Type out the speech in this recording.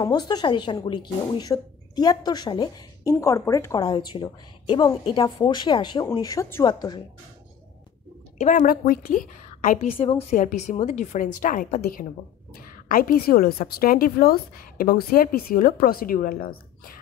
সমস্ত সাজেশনগুলিকে 1973 সালে ইনকর্পোরেট করা হয়েছিল এবং এটা ফোর্সে আসে 1974-এ। এবার আমরা কুইকলি আইপিসি এবং সিআরপিসির মধ্যে ডিফারেন্সটা আরেকবার দেখে নেব। আইপিসি হলো সাবস্ট্যান্টিভ লস এবং সিআরপিসি হলো প্রসিডিউরাল লস।